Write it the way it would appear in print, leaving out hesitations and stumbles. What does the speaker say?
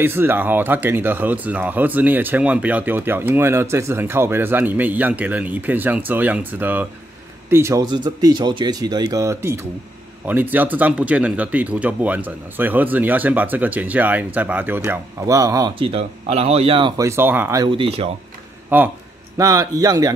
一次啦哈，他给你的盒子哈，盒子你也千万不要丢掉，因为呢这次很靠北的是，它里面一样给了你一片像这样子的地球崛起的一个地图哦，你只要这张不见了，你的地图就不完整了。所以盒子你要先把这个剪下来，你再把它丢掉，好不好哈？记得啊，然后一样回收哈，爱护地球哦。那一样两。